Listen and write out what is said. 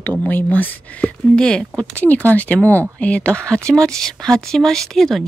と思います。で、こっちに関しても、鉢増し程度に。